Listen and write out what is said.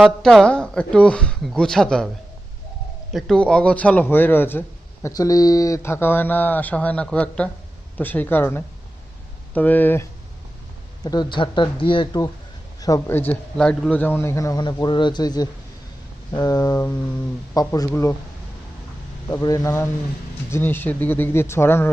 ছাদটা একটু গোছাতে হবে, একটু অগোছালো হয়ে রয়েছে। অ্যাকচুয়ালি থাকা হয় না, আসা হয় না খুব একটা, তো সেই কারণে। তবে একটু ঝাড়টার দিয়ে একটু সব এই যে লাইটগুলো যেমন এখানে ওখানে পড়ে রয়েছে, এই যে পাপোশগুলো, তারপরে নানান জিনিস এদিকে ওদিক দিয়ে ছড়ানো।